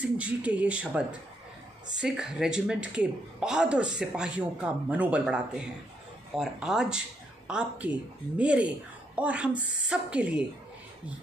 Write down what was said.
Singh ji के ये शब्द सिख रेजिमेंट के बहादुर सिपाहियों का मनोबल बढ़ाते हैं और आज आपके, मेरे और हम सब के लिए।